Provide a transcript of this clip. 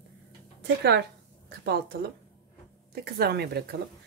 Tekrar kapatalım ve kızarmaya bırakalım.